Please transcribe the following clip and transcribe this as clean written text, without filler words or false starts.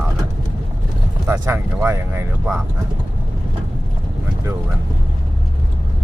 นะ ตาช่างจะว่ายังไงหรือเปล่านะ มันดูกัน